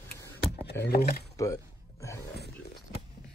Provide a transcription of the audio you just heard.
angle, but hang on just.